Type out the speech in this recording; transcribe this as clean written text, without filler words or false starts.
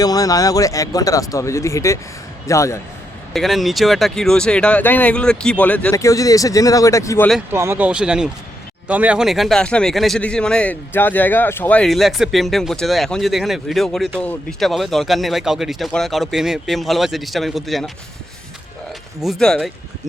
মনে হয় না না করে 1 ঘন্টা রাস্তা হবে যদি হেঁটে যাওয়া যায়। এখানে নিচেও একটা কি রয়েছে, এটা জানি না এগুলোর কি বলে, কেউ যদি এসে জেনে থাকো এটা কি বলে তো আমাকে অবশ্যই জানিও। তো আমি এখন এখানটা আসলাম, এখানে এসে দেখছি মানে যা জায়গা সবাই রিল্যাক্সে প্রেম টেম করছে। তো এখন যদি এখানে ভিডিও করি তো ডিস্টার্ব হবে, দরকার নেই ভাই কাউকে ডিস্টার্ব করা, কারো প্রেম ভালোবাসে ডিস্টার্ব আমি করতে চাই না, বুঝতে হয় ভাই।